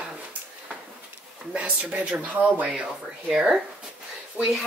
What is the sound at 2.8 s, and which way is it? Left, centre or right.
Speech, centre.